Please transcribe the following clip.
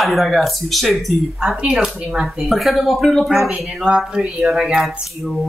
Ragazzi, senti. Aprilo prima te. Perché devo aprirlo prima? Va bene, lo apro io, ragazzi.